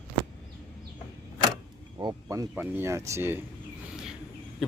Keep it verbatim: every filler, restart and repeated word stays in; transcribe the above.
Open பண்ணியாச்சு.